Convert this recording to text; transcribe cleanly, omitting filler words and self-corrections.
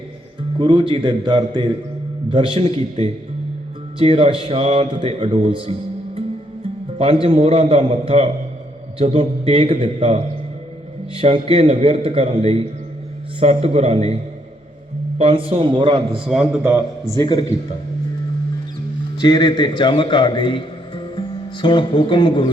گرو جی دے در تے درشن کیتے۔ چہرہ شانت تے اڈول سی۔ پنج مہراں دا متھا جدوں ٹیک دتا، شنکے نورت کرن لئی ستگراں نے 500 مہراں دسوندھ دا ذکر کیتا۔ چہرے تے چمک آ گئی۔ سن حکم گرو۔